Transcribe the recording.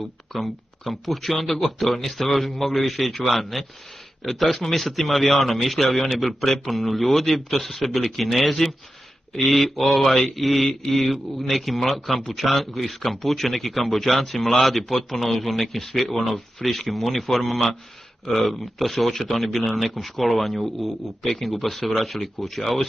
u Kampući, onda gotovo, niste mogli više ići van, ne? Tako smo mi sa tim avionom išli, avion je bil prepun ljudi, to su sve bili Kinezi, i neki iz Kampuće, neki Kambodžanci, mladi, potpuno u nekim ono, friškim uniformama, to se očito oni bili na nekom školovanju u Pekingu pa su se vraćali kući. A ovo